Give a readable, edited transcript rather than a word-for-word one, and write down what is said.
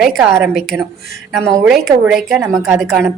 உழைக்க ஆரம்பிக்கணும். நம்ம உழைக்க உழைக்க நமக்கு அதுக்கான